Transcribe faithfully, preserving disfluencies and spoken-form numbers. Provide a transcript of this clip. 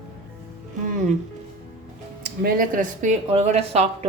ಹ್ಞೂ ಮೇಲೆ ಕ್ರಿಸ್ಪಿ, ಒಳಗಡೆ ಸಾಫ್ಟು.